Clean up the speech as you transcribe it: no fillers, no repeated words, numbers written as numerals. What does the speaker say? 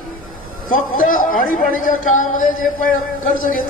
फक्त आणीबाणीच्या काळामध्ये जे कर्ज घेतलं.